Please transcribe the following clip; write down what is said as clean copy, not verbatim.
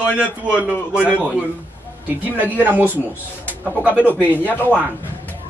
Gonya thuolo, gonya Asegonyi. thuolo. Titimna gigena mos mos. Kapok abedo piny, ya to wang'.